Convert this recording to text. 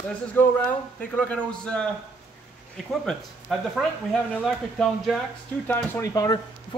Let's just go around, take a look at those equipment. At the front, we have an electric tongue jacks, 2 times 20 pounder.